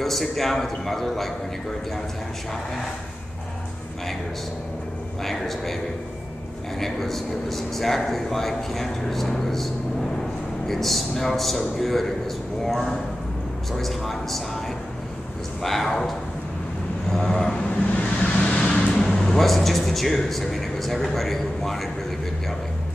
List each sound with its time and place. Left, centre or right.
0.0 s a man's voice: centre
5.2 s a man's voice: centre
6.8 s a man's voice: centre
10.7 s a man's voice: centre
15.6 s a man's voice: centre
17.1 s vehicle: centre
18.0 s vehicle: left; by 21.8 s centre